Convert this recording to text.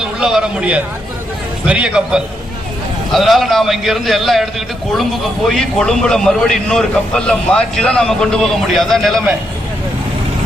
உள்ள வர முடியாது, பெரிய கப்பல். அதனால நாம இங்க இருந்து எல்லாம் எடுத்துக்கிட்டு கொழும்புக்கு போய் கொழும்புல மறுபடியும் இன்னொரு கப்பல்ல மாற்றி தான் நாம கொண்டு போக முடியும். அதான் நிலைமை.